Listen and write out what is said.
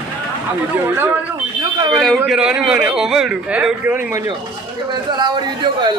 પેલા એવું કરવાની મને ઓવરડું, પેલા એવું કરવાની મને. વિડીયો.